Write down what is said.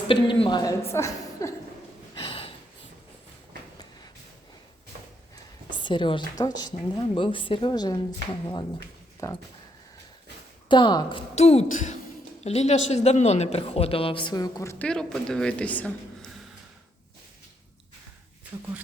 Воспринимается. Сережа, точно, да? Был Сережа, я не знаю, ладно. Так. Так, тут Ліля щось давно не приходила в свою квартиру подивитися. Ця